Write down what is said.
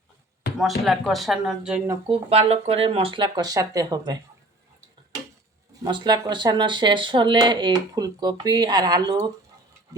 মশলা কষানোর জন্য খুব ভালো করে মশলা কষাতে হবে। মশলা কষানো শেষ হলে এই ফুলকপি আর আলু।